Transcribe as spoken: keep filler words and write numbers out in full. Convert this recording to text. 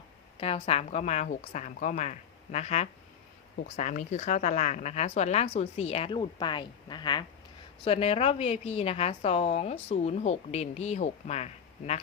เก้าสาม ก็มา หกสาม ก็มานะคะ หกสาม นี้คือเข้าตารางนะคะ ส่วนล่าง ศูนย์สี่ แอดหลุดไปนะคะ ส่วนในรอบ วี ไอ พี นะคะ สองศูนย์หก เด่นที่ หก มานะคะ